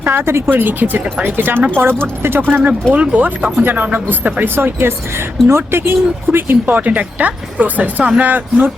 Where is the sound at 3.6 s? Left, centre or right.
Right.